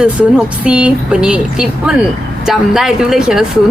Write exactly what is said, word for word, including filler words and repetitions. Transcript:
ศูนย์หกสี่วันนี้ติ๊บมันจำได้ติ๊บเลยเขียนว่าศูนย์